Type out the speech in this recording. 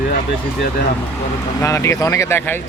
বেশি দিয়ে দেয়। না না, ঠিক আছে, অনেকে দেখায়।